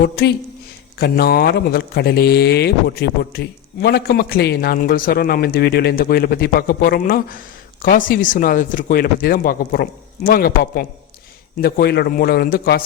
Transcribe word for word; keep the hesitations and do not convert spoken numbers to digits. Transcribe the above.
போற்றி, கண்ணார முதல் கடலே போற்றி போற்றி. வணக்கம் மக்களே, நான் உங்கள் சரோ. நாம் இந்த வீடியோவில் இந்த கோயிலை பற்றி பார்க்க போகிறோம்னா காசி விஸ்வநாதர் திருக்கோயிலை பற்றி தான் பார்க்க போகிறோம். வாங்க பார்ப்போம். இந்த கோயிலோட மூலவர் வந்து காசி.